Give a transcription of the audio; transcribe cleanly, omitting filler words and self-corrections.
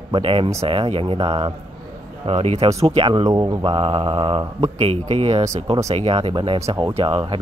Bên em sẽ dạng như là đi theo suốt với anh luôn, và bất kỳ cái sự cố nào xảy ra thì bên em sẽ hỗ trợ.